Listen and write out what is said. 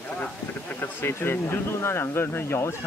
这个水你就录那两个人，他摇起来。